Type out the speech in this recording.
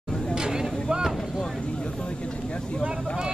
No puedo venir, yo tuve que chequear si yo andaba.